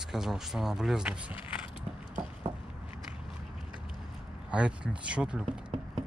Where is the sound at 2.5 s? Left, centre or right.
Right.